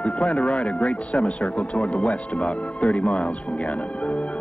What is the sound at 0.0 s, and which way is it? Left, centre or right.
Speech, left.